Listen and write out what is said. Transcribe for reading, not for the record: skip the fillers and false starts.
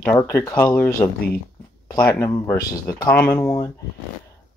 Darker colors of the platinum versus the common one.